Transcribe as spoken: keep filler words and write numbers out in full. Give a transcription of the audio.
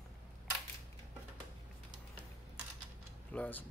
Plus.